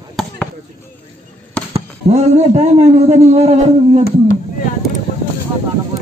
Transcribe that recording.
ஏற்கனவே டைம் ஆகிட்டு நீங்க வேற வருது.